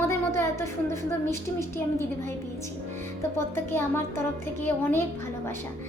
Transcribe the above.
তোমাদের মতো এত সুন্দর সুন্দর মিষ্টি মিষ্টি আমি দিদিভাই পেয়েছি। তো প্রত্যেককে আমার তরফ থেকে অনেক ভালোবাসা।